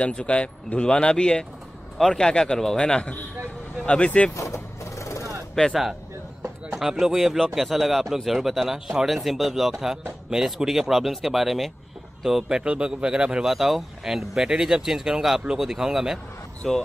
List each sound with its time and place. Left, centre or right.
0.0 s a man's voice: left
4.3 s vehicle: left
5.7 s speech: centre
13.5 s speech: centre